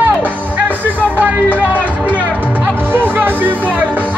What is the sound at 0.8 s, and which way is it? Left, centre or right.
Music, right.